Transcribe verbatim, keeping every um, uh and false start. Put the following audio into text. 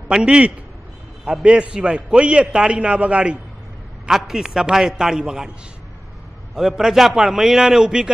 પંડિત, આ બે સિવાય કોઈએ તાળી ના વગાડી. આખી સભાએ તાળી વગાડી. હવે પ્રજા પણ મૈણાને ઊભી.